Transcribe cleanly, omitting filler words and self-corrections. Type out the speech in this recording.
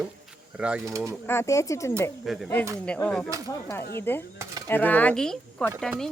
രാഗി 3. ആ, തേച്ചിട്ടുണ്ട്. തേച്ചിട്ടുണ്ട്. ഓ, ഇത് റാഗി, കൊട്ടണി.